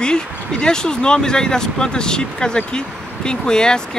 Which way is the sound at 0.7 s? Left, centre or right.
Centre.